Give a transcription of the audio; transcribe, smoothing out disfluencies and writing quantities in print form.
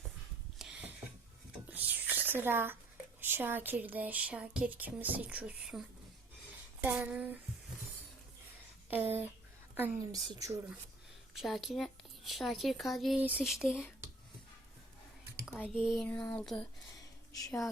Sıra Şakir'de. Şakir, kimi seçiyorsun? Ben annemi seçiyorum. Şakir Kadriye'yi seçti. Kadriye yerini aldı. Şakir.